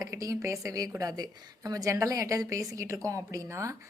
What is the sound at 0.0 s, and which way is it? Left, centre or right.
A woman's voice, right.